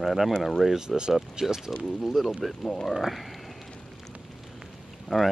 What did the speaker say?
All right, I'm going to raise this up just a little bit more. All right.